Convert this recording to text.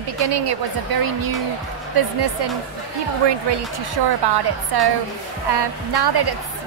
Beginning, it was a very new business and people weren't really too sure about it. So now that it's